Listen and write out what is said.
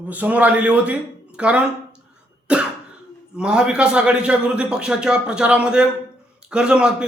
समोर आलेली होती. कारण महाविकास आघाडीच्या विरोधी पक्षाच्या प्रचारामध्ये कर्जमाफी.